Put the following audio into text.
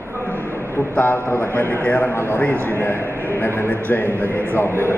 Tutt'altro da quelli che erano all'origine nelle leggende gli Zobili.